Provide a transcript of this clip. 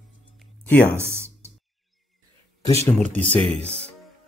He asks. Krishnamurti says,